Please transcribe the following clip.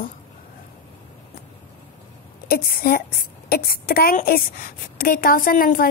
Its strength is 3,500.